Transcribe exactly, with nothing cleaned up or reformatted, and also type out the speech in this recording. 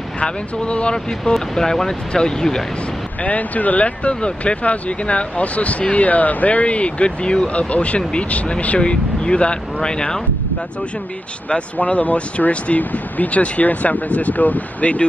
Haven't told a lot of people, but I wanted to tell you guys. And to the left of the Cliff House, you can also see a very good view of Ocean Beach. Let me show you that right now. That's Ocean Beach. That's one of the most touristy beaches here in San Francisco. They do